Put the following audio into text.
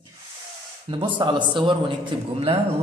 نبص على الصور ونكتب جملة.